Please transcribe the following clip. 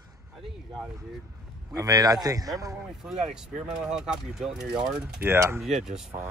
I think you got it, dude. I mean, I think. Remember when we flew that experimental helicopter you built in your yard? Yeah. And you did just fine.